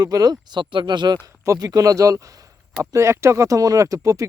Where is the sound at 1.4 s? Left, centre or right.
Right.